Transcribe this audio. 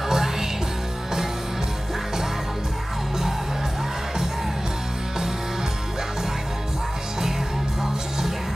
Rain.